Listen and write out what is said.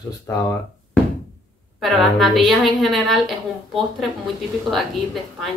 Eso estaba. Pero las natillas en general es un postre muy típico de aquí de España.